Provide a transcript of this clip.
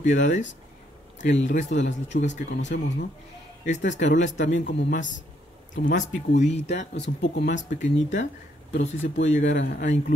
Propiedades que el resto de las lechugas que conocemos, ¿no? Esta escarola es también como más picudita, es un poco más pequeñita, pero sí se puede llegar a incluir.